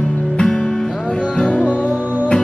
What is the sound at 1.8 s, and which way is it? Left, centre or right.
Music, right.